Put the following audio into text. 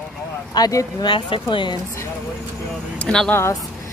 I did the master cleanse and I lost.